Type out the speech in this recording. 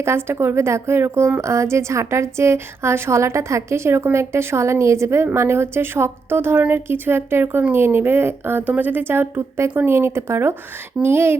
কাজটা করবে দেখো, এরকম যে ঝাঁটার যে শলাটা থাকে সেরকম একটা শলা নিয়ে যাবে, মানে হচ্ছে শক্ত ধরনের কিছু একটা এরকম নিয়ে নেবে। তোমরা যদি চাও টুথপ্যাকও নিয়ে নিতে পারো। নিয়ে।